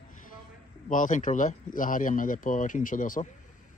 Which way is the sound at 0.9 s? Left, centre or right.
Left.